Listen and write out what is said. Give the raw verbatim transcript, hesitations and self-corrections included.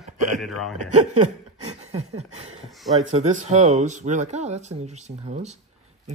What I did wrong here. Right, so this hose, we were like, oh, that's an interesting hose.